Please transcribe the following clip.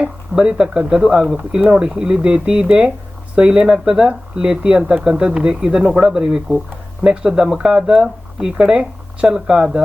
ಬರೀತಕ್ಕಂಥದ್ದು ಆಗಬೇಕು. ಇಲ್ಲಿ ನೋಡಿ, ಇಲ್ಲಿ ದೇತಿ ಇದೆ. ಸೊ ಇಲ್ಲೇನಾಗ್ತದ? ಲೇತಿ ಅಂತಕ್ಕಂಥದ್ದು ಇದೆ. ಇದನ್ನು ಕೂಡ ಬರೀಬೇಕು. ನೆಕ್ಸ್ಟ್ ದಮಕಾದ, ಈ ಕಡೆ ಚಲ್ಕಾದ.